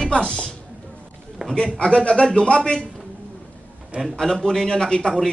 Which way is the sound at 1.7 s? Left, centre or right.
Left.